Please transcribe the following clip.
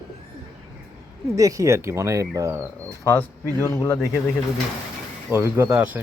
দেখি আর কি, মানে ফার্স্ট পিজনগুলো দেখে দেখে যদি অভিজ্ঞতা আসে।